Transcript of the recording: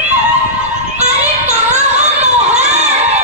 अरे कहाँ हो मोहन?